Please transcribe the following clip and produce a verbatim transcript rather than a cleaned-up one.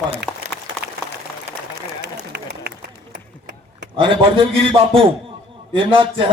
અને બળદેવગીરી બાપુ એમના ચહેરા.